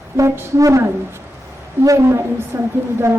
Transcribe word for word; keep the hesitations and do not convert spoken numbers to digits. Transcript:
Lecz nie mali. Jedna im z tamtymi dolarami.